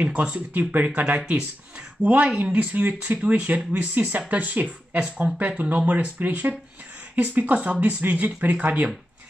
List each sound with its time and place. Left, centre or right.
0.0 s speech: right